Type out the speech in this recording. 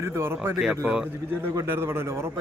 ഉറപ്പായിട്ടും. ജിബി ചേട്ടനെ കൊണ്ടായിരുന്ന പടമല്ലേ, ഉറപ്പായിട്ടും.